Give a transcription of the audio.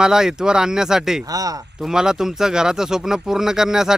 मला इथवर आणण्यासाठी, तुम्हाला तुमचं घराचं स्वप्न पूर्ण करण्यासाठी.